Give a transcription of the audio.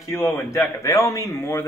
kilo, and deca. They all mean more